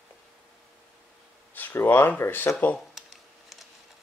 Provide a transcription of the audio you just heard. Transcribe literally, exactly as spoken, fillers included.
Screw on, very simple.